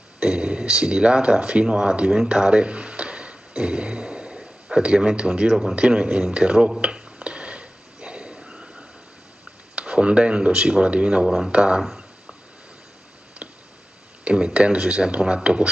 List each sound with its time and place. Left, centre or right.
0.2 s speech: right
6.8 s a sound: right
9.8 s speech: right
11.2 s speech: centre
11.5 s speech: right
11.8 s a sound: centre
13.4 s tick: right
14.2 s speech: right